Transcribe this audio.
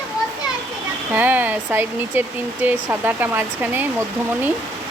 হ্যাঁ, সাইড নিচের তিনটে, সাদাটা মাঝখানে, মধ্যমণি।